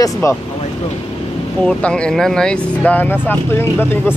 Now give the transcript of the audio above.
Yes ba? Putang ina, nice. Dana, sakto yung dating ko.